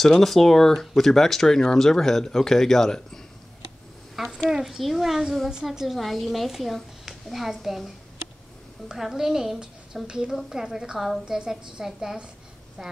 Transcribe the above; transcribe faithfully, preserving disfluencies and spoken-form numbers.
Sit on the floor with your back straight and your arms overhead. Okay, got it. After a few rounds of this exercise, you may feel it has been improperly named. Some people prefer to call this exercise Death.